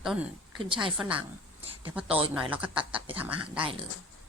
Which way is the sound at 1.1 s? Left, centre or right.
Centre.